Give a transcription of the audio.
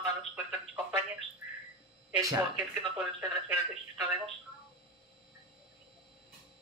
Una respuesta a mis compañeros. El por qué es que no puede usted hacer el registro de voz.